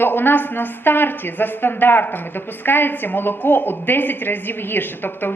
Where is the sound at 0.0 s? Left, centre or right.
Left.